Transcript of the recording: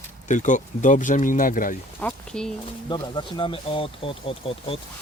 Tylko dobrze mi nagraj. Okej. Dobra, zaczynamy od.